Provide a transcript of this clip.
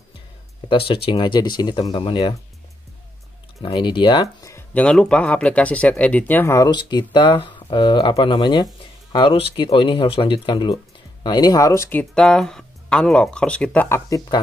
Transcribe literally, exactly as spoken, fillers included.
Kita searching aja di sini teman-teman ya. Nah, ini dia. Jangan lupa aplikasi set editnya harus kita eh, apa namanya? Harus kita, oh ini harus lanjutkan dulu. Nah, ini harus kita unlock, harus kita aktifkan.